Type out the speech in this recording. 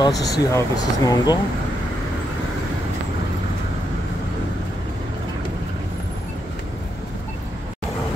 Also see how this is going to go.